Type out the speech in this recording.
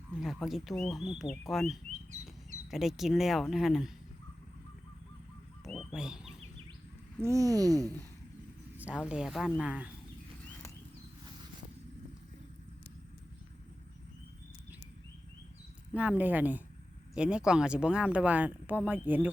นี่ค่ะผักอีตูมาปลูกก่อน ก็ได้กินแล้วนะคะนั่น ปลูกไว้ นี่ สาวแหล่บ้านนา งามเลยค่ะนี่ เห็นในกล่องอาจจะบ่งามแต่ว่าพอมาเห็นอยู่